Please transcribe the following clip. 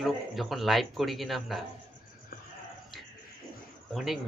লোক যখন লাইভ করি কিনা আমরা, অনেক।